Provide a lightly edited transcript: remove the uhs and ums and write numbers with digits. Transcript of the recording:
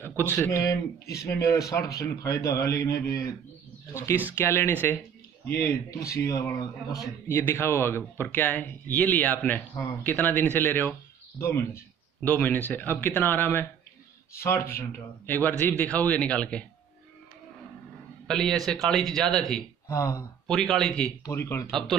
कुछ इसमें मेरा 60% फायदा हुआ, लेकिन अभी किस क्या लेने से? ये तुलसी वाला रस। ये दिखाओ आगे पर क्या है, ये लिया आपने? हाँ। कितना दिन से ले रहे हो? 2 महीने से। 2 महीने से। अब कितना आराम है? 60% आराम। एक बार जीभ दिखाओगे निकाल के? पहले ये ऐसे काली थी, ज़्यादा थी? हाँ। पूरी काली थी? पूरी काली थी। अब तो।